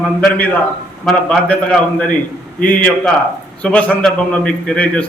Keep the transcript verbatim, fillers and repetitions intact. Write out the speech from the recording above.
మనందరి మీద మన బాధ్యతగా ఉందని ఈ యొక్క శుభ సందర్భంలో మీకు తెలియజేస్తున్నాను.